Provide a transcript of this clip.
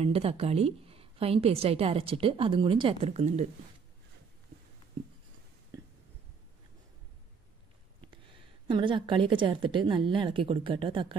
2 തക്കാളി ഫൈൻ പേസ്റ്റായിട്ട് അരച്ചിട്ട് അതും കൂടി ചേർത്തെടുക്കുന്നുണ്ട്. നമ്മുടെ തക്കാളിയൊക്കെ ചേർത്തിട്ട് നല്ല ഇളക്കി കൊടുക്കുക കേട്ടോ. തക്കാളി.